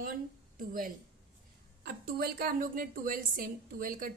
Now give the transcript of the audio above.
12। अब 12 का हम लोग ने 12 सेम 12 का।